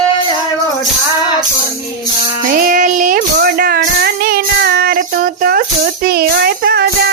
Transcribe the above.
આવ્યો ડાકોરની માય. એલી બોડાણાની નાર, તું તો સૂતી હોય તો.